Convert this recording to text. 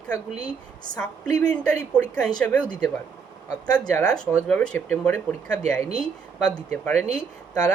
পরীক্ষাগুলি সাপ্লিমেন্টারি পরীক্ষা হিসাবেও দিতে পারবে। অর্থাৎ যারা সহজভাবে সেপ্টেম্বরে পরীক্ষা দেয়নি বা দিতে পারেনি, তারা।